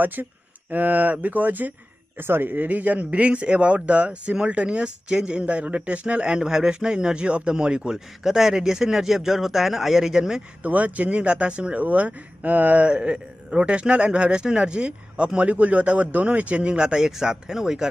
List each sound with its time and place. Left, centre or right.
0.0 s speech: right
2.1 s a man's voice: right; by 5.4 s centre
5.4 s a man's voice: right; by 10.4 s centre
10.6 s speech: right
12.8 s a man's voice: centre